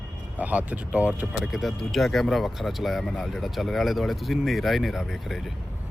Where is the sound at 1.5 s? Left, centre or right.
Centre.